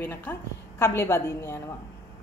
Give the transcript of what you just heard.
වෙනකන් කබලේ බදින්න යනවා.